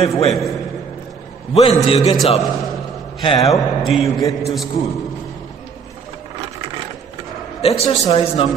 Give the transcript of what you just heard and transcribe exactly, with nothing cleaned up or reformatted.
Live with? When do you get up? How do you get to school? Exercise number.